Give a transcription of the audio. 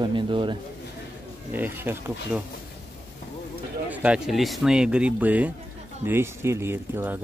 Помидоры. Я их сейчас куплю. Кстати, лесные грибы 200 лир килограмм.